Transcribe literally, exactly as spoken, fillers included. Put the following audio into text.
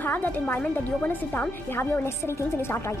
Have that environment that you're going to sit down, you have your necessary things and you start writing.